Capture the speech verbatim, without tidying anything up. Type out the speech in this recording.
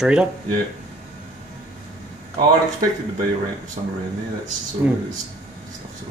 Streeter. Yeah. Oh, I'd expect it to be around somewhere around there. That's sort of Mm. where this stuff sort of.